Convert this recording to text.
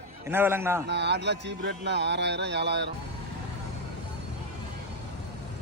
என்ன விலைங்கண்ணா? நான் ஆடுலாம் சீப் ரேட்னா 6000 7000.